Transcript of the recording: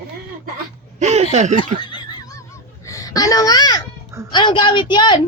Ano nga? Anong gamit yon?